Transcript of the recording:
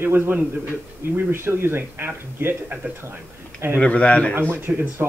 It was when we were still using apt-get at the time. And whatever that is. I went to install.